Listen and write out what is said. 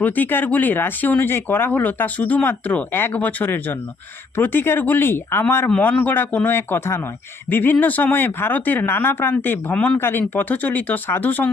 প্রতিকারগুলি রাশি অনুযায়ী করা হলো তা শুধুমাত্র এক বছরের জন্য। প্রতিকারগুলি আমার মন গড়া কোনো এক কথা নয়। বিভিন্ন সময়ে ভারতের নানা প্রান্তে ভ্রমণকালীন পথচলিত সাধু।